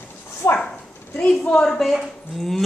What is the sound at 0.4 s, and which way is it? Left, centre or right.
Speech, left.